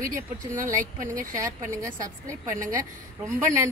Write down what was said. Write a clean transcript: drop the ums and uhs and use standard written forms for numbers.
Video பிடிச்சிருந்தா like பண்ணுங்கள், share பண்ணுங்கள், சப்ஸ்கிரைப் பண்ணுங்கள். ரொம்ப நன்றி.